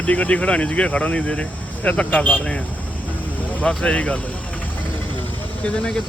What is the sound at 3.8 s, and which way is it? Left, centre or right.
Speech, left.